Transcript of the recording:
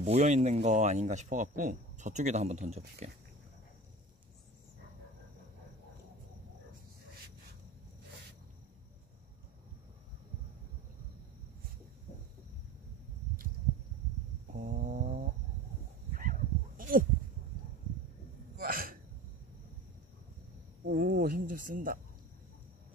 모여있는 거 아닌가 싶어갖고 저쪽에다 한번 던져볼게요. 오! 오, 힘 좀 쓴다.